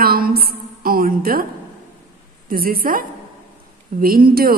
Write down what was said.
Crumbs on the, this is a window.